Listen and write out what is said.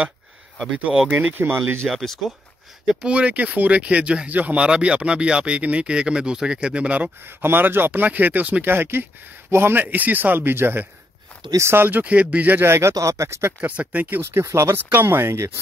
अभी तो ऑर्गेनिक ही मान लीजिए आप इसको। ये पूरे के पूरे खेत जो है, जो हमारा भी अपना भी, आप एक नहीं कहिएगा मैं दूसरे के खेत में बना रहा हूँ, हमारा जो अपना खेत है उसमें क्या है कि वो हमने इसी साल बीजा है। तो इस साल जो खेत बीजा जाएगा तो आप एक्सपेक्ट कर सकते हैं कि उसके फ्लावर्स कम आएंगे।